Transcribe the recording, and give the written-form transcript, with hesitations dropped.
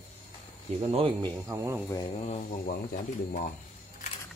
Chỉ có nối bằng miệng không có lòng về nó quẩn quẩn chả biết đường mòn.